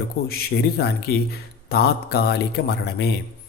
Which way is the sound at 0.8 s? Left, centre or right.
Left.